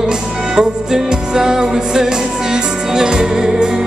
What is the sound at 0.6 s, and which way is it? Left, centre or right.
Music, centre.